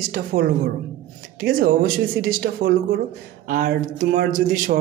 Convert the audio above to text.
Follow করো, ঠিক আছে? অবশ্যই সিরিজটা ফলো করো। আর তোমার যদি